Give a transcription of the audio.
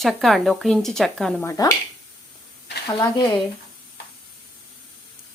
చెక్క అండి, 1 ఇంచు చెక్క అనమాట. అలాగే.